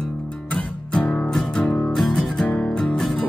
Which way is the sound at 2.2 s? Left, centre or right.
Centre.